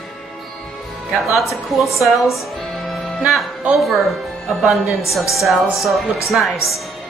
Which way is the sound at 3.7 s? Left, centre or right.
Centre.